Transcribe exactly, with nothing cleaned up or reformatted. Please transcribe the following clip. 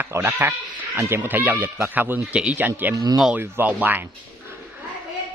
Loại đá khác anh chị em có thể giao dịch, và Kha Vương chỉ cho anh chị em ngồi vào bàn.